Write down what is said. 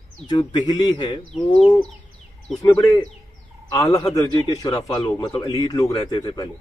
जो दिल्ली है वो उसमें बड़े आला दर्जे के शुरफा लोग, मतलब एलीट लोग रहते थे पहले।